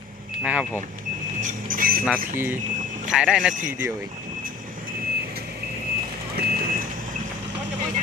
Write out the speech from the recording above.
นะครับผม นาทีถ่ายได้นาทีเดียวเอง